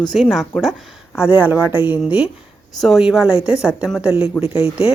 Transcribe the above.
చూసి నాకు కూడా అదే అలవాటు అయ్యింది. సో ఇవాళ అయితే సత్యమ్మ తల్లి గుడికి అయితే